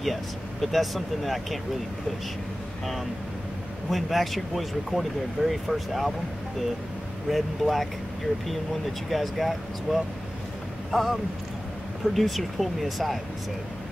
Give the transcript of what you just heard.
Yes, but that's something that I can't really push. When Backstreet Boys recorded their very first album, the red and black European one that you guys got as well, producers pulled me aside and said,